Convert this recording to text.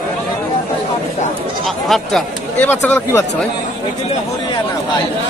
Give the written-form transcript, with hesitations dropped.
আটটা। এই বাচ্চাগুলো কি বাচ্চা ভাই? হরিয়ানা ভাই।